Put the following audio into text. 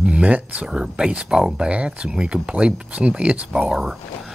Mitts or baseball bats, and we could play some baseball or